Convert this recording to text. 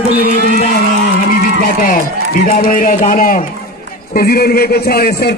पनि रहेको हुँदा उहाँ हामी बिचबाट बिदा भएर जान खोजिरहनु भएको छ। यसर्थ।